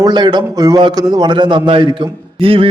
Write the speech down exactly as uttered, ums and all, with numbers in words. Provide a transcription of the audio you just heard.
ഉള്ള ഇടം ഒഴിവാക്കുന്നത് വളരെ നന്നായിരിക്കും. ഈ.